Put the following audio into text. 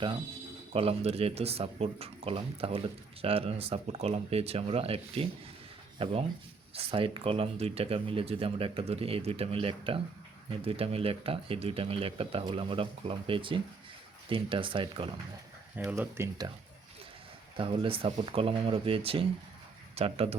Column ধরে যেহেতু support column, তাহলে চার সাপোর্ট কলাম পেয়েছি আমরা একটি, এবং সাইড কলাম দুইটাকে মিলে যদি আমরা একটা ধরি, এই দুইটা মিলে একটা, এই দুইটা মিলে একটা, এই দুইটা মিলে একটা, তাহলে আমরা কলাম পেয়েছি তিনটা সাইড কলাম। এই হলো তিনটা। তাহলে সাপোর্ট কলাম আমরা পেয়েছি চারটা।